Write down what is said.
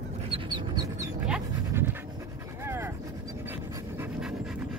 Yes. Girl.